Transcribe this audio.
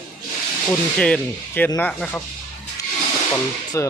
คุณเคนเคนนะนะครับ สปอนเซอร์